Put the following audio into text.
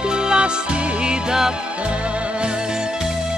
Plácida paz.